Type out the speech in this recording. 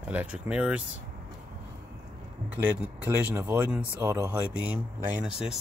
Electric mirrors, collision avoidance, auto high beam, lane assist.